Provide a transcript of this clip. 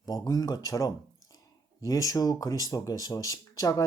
먹은 것처럼 예수 그리스도께서 십자가.